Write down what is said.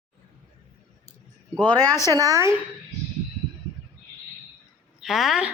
ঘরে আসে নাই? হ্যাঁ।